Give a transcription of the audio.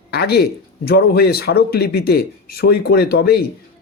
আগে জড়ো হয়ে স্মারকলিপিতে সই করে তবেই।